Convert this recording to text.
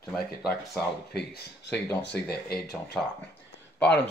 to make it like a solid piece, so you don't see that edge on top. Bottom's